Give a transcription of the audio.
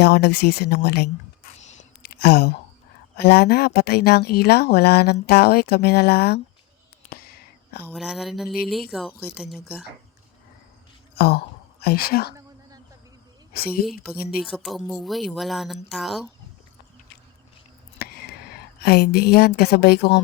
Ako nagsisinungaling. Oh, wala na, patay na ang ilaw, wala nang tao eh, kami na lang. Oh, wala na rin nanliligaw, kita nyo ga. Oh, ay siya. Sige, pag hindi ka pa umuwi, wala nang tao. Ay, hindi yan, kasabay ko nga.